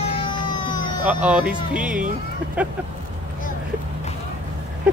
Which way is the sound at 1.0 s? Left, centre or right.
Centre.